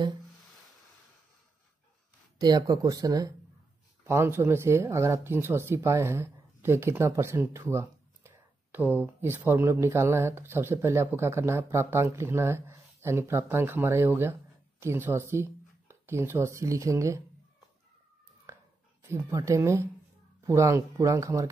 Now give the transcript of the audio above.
तो ये आपका क्वेश्चन है, 500 में से अगर आप 380 पाए हैं तो ये कितना परसेंट हुआ। तो इस फॉर्मूले में निकालना है। तो सबसे पहले आपको क्या करना है, प्राप्तांक लिखना है, यानी प्राप्तांक हमारा ये हो गया 380, तो 380 लिखेंगे। फिर बटे में पूर्णांक, पूर्णांक हमारा।